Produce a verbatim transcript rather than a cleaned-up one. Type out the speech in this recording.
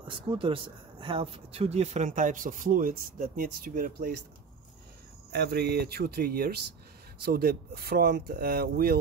Scooters have two different types of fluids that needs to be replaced every two three years. So the front uh, wheel.